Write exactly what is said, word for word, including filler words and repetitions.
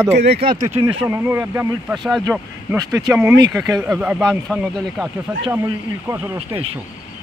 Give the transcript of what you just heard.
Che le carte ce ne sono, noi abbiamo il passaggio, non aspettiamo mica che fanno delle carte, facciamo il, il coso lo stesso.